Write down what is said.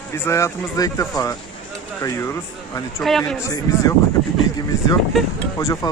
Biz hayatımızda ilk defa kayıyoruz. Hani çok bir şeyimiz yok, bir bilgimiz yok. Hoca